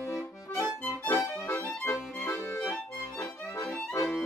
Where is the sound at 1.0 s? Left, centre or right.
Left.